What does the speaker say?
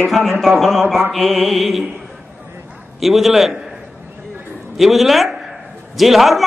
এখানে তখনও বাকি। কি বুঝলেন? কি বুঝলেন? জিলহজ।